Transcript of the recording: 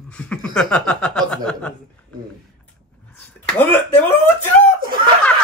まずないだろ。うん。レモンもちろ。